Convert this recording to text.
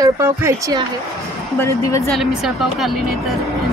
मिसळपाव खायची आहे. बरेच दिवस झाले मिसळपाव खाल्ली नाही तर.